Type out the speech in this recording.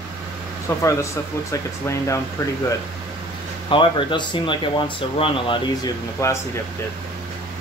So far this stuff looks like it's laying down pretty good. However, it does seem like it wants to run a lot easier than the Plasti Dip did.